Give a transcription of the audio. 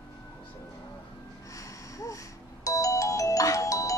あ。